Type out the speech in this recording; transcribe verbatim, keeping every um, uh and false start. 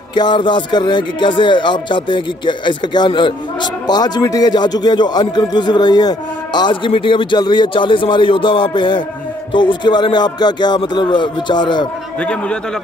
क्या अरदास कर रहे हैं कि कैसे आप चाहते हैं कि क्या, इसका क्या? पांच मीटिंगें जा चुकी हैं जो अनकंक्लूसिव रही हैं, आज की मीटिंग अभी चल रही है, चालीस हमारे योद्धा वहाँ पे हैं, तो उसके बारे में आपका क्या मतलब विचार है? देखिए, मुझे तो लगता